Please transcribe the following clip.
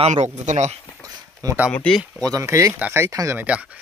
Amrok jotono motamuti ojon khai takhai thangjanai ta.